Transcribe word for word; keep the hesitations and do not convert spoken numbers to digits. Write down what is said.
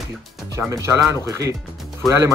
שהממשלה הנוכחית צפויה.